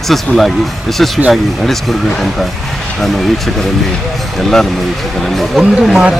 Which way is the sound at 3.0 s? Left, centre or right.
Centre.